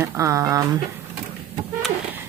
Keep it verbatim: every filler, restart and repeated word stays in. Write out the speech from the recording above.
Um,